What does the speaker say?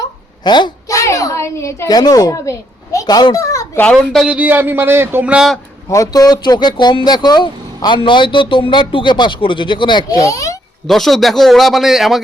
হ্যাঁ। হয়নি, এটা কেন? হবে। কারণটা যদি আমি মানে তোমরা হয়তো চোখে কম দেখো, আর নয়তো তোমরা টুকে পাস করেছো, যে কোনো একটা। দর্শক দেখো, ওরা মানে আমাকে।